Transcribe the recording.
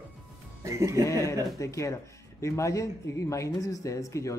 Te quiero, te quiero. Imagínense ustedes que yo